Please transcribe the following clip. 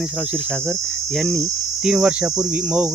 गणेशराव क्षीरसागर यांनी 3 वर्षापूर्वी.